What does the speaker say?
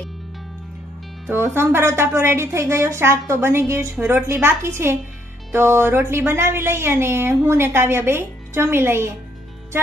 તો સંભારો તો આપણો રેડી થઈ ગયો, શાક તો બની ગયું છે, રોટલી બાકી છે, તો રોટલી બનાવી લઈએ અને હું ને કાવ્યા બે જમી લઈએ.